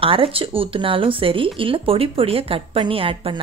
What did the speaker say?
அரைச்சி ஊற்றுனாலும் சரி, இல்லை பொடி பொடியாக கட் பண்ணி ஆட் பண்ண.